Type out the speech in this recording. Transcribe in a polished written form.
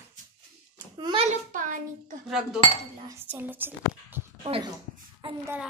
मल पानी का रख दो गिलास। चलो चलो और अंदर।